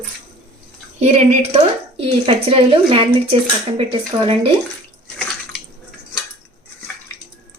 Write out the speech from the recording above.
ఈ రెండింటితో ఈ పచ్చి రొయ్యలు మ్యారినేట్ చేసి పక్కన పెట్టేసుకోవాలండి.